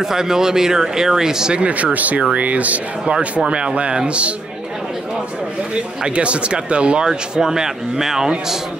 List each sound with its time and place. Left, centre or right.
0.0 s speech: centre
1.6 s speech: right
3.1 s speech: right
5.8 s speech: right
7.1 s speech: centre